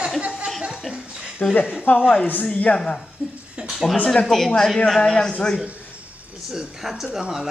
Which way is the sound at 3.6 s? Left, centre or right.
Centre.